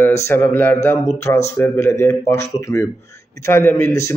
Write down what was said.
Səbəblərdən bu transfer belə deyək baş tutmayıb. İtaliya millisinin.